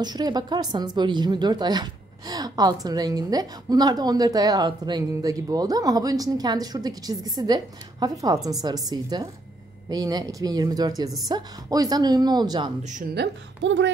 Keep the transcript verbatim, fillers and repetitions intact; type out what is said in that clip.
Şuraya bakarsanız böyle yirmi dört ayar altın renginde. Bunlar da on dört ayar altın renginde gibi oldu ama Hobonichi'nin kendi şuradaki çizgisi de hafif altın sarısıydı. Ve yine iki bin yirmi dört yazısı. O yüzden uyumlu olacağını düşündüm. Bunu buraya